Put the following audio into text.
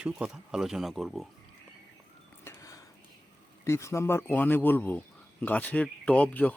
কথা আলোচনা করব। টিপস নাম্বার 1-এ বলবো, গাছের টব যখন